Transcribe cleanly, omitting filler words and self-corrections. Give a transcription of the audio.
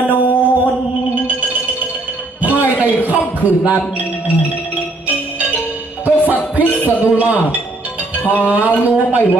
นอน ภายในค่ำคืนนั้น กษัตริย์พิษณุราช หารู้ไม่